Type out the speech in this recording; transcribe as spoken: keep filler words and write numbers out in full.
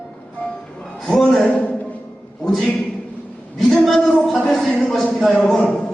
구원은 오직 믿음만으로 받을 수 있는 것입니다, 여러분.